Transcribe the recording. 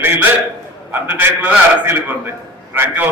நிலையில அந்த டைம்ல தான் அரசியலுக்கு வந்தேன். பிராங்கா.